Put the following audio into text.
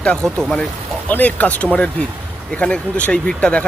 হতো, মানে অনেক কাস্টমারের ভিড়, এখানে কিন্তু সেই ভিড়টা দেখা।